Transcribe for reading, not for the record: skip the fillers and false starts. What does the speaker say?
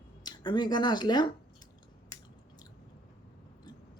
আমি এখানে আসলে।